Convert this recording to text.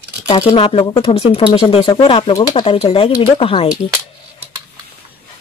ताकि मैं आप लोगों को थोड़ी सी इन्फॉर्मेशन दे सकूँ और आप लोगों को पता भी चल जाए कि वीडियो कहाँ आएगी।